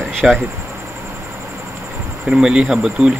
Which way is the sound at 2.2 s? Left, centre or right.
Centre.